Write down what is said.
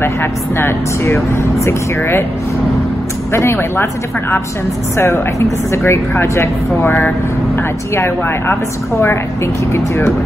A hex nut to secure it. But anyway, lots of different options. So I think this is a great project for DIY office decor. I think you could do it with